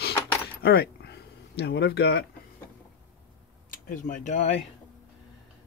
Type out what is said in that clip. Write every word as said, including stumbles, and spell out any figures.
All right, now what I've got is my die.